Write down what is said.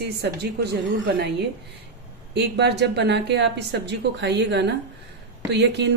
इस सब्जी को ज़रूर बनाइए। एक बार जब बना के आप इस सब्जी को खाइएगा ना तो यकीन।